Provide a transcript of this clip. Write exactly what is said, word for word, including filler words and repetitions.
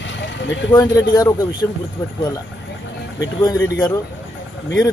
మెట్టు గోవిందరెడ్డి గారు ఒక విషయం గుర్తుపెట్టుకోవాలా. మెట్టు గోవిందరెడ్డి గారు, మీరు.